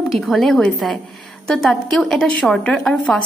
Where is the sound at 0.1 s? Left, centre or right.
Centre.